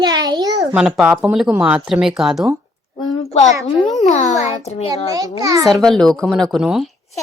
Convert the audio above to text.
మన పాపములకు మాత్రమే కాదు, పాపము మాత్రమే కాదు, సర్వలోకమునకును.